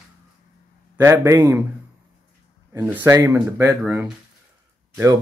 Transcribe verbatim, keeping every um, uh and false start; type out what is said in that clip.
That beam, and the same in the bedroom, they'll